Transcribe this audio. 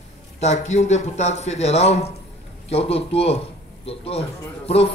Está aqui um deputado federal, que é o doutor.